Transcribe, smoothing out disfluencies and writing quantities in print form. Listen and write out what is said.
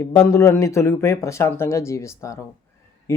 ఇబ్బందులు అన్నీ తొలగిపోయి ప్రశాంతంగా జీవిస్తారు.